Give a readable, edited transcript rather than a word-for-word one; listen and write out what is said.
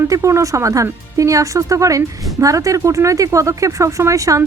শান্তিপূর্ণ সমাধান। তিনি আশ্বস্ত করেন, ভারতের কূটনৈতিক পদক্ষেপ সবসময় শান্তি।